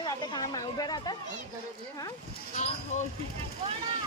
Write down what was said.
जाते खाना उभे राहतात. हा.